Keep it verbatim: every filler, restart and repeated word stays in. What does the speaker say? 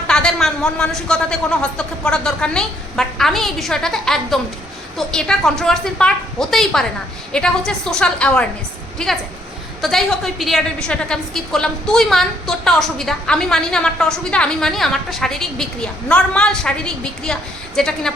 তাদের মন মানসিকতাতে কোনো হস্তক্ষেপ করার দরকার নেই, বাট আমি এই বিষয়টাতে একদম ঠিক। তো এটা কন্ট্রোভার্সির পার্ট হতেই পারে না, এটা হচ্ছে সোশ্যাল অ্যাওয়ারনেস, ঠিক আছে? তো যাই হোক, ওই পিরিয়ডের বিষয়টাকে আমি স্কিপ করলাম। তুই মান, তোরটা অসুবিধা, আমি মানি না আমারটা অসুবিধা, আমি মানি আমারটা শারীরিক বিক্রিয়া, নর্মাল শারীরিক বিক্রিয়া, যেটা কিনা।